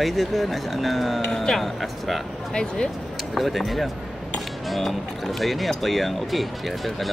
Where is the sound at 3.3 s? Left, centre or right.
Centre.